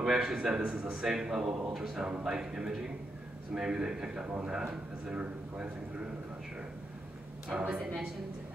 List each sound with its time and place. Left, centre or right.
0.0 s speech: centre
0.6 s a man's voice: right
5.1 s a man's voice: right
7.5 s speech: centre